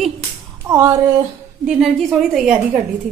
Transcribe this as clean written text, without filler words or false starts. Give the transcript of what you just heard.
और डिनर की थोड़ी तैयारी कर ली थी।